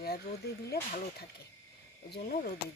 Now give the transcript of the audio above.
আর রোদে দিলে ভালো থাকে, ওই জন্য রোদে।